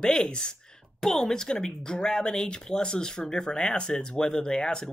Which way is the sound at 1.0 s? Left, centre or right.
Centre.